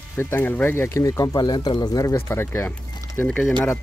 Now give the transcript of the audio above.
Pitan el break y aquí mi compa le entra los nervios para que tiene que llenar a